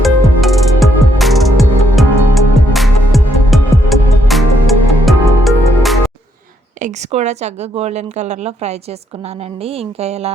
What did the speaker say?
Eggs కూడా చక్కగా golden కలర్లో ఫ్రై చేసుకున్నానండి. ఇంకా ఎలా